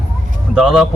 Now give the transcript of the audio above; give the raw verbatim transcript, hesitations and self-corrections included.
దాదాపు.